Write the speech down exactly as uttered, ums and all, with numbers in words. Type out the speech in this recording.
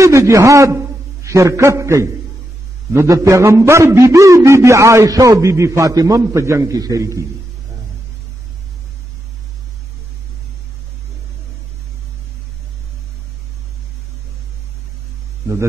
د جهاد شرکت کوي، نو د پیغمبر بی بی بی بی عائشہ او بی بی فاطمه په جنگ کې شریکې دي. نو د